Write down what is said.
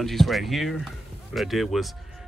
Bungees right here. What I did was